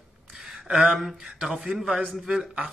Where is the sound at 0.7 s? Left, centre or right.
Centre.